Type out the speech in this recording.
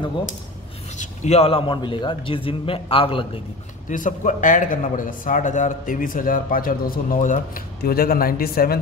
को ये वाला अमाउंट मिलेगा जिस दिन में आग लग गई थी। तो ये सबको ऐड करना पड़ेगा, 60,000, 23,000, 5,200, 9,000, तो हो जाएगा 97।